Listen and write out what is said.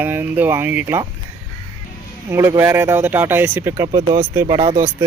வந்து வாங்கிக்கலாம். உங்களுக்கு வேறு ஏதாவது டாடா ஏஸ் பிக்கப்பு, தோஸ்து, படா தோஸ்து.